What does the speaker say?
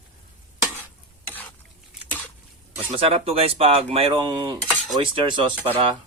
Mas masarap to guys pag mayroong oyster sauce para